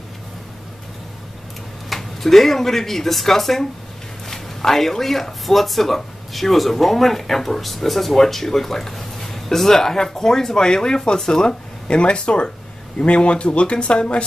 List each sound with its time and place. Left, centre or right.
1.9 s speech: centre; by 14.2 s left